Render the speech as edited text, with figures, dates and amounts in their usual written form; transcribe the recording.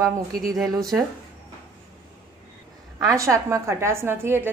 મૂકી દીધેલું છે. આ શાકમાં ખટાશ નથી એટલે.